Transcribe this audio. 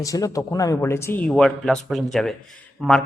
ছিল, তখন আমি বলেছি ইউআর প্লাস পর্যন্ত যাবে।